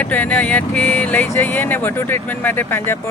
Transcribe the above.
તો એને અહીંયાથી લઈ જઈએ ને વધુ ટ્રીટમેન્ટ માટે પાંજરાપોળ.